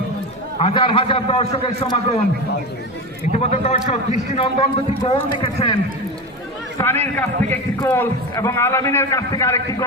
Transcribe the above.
হাজার হাজার দর্শকের সমাগম। ইতিমধ্যে দর্শক দৃষ্টিনন্দন দুটি গোল দেখেছেন। সানির কাছ থেকে একটি গোল এবং আলামিনের কাছ থেকে আরেকটি গোল।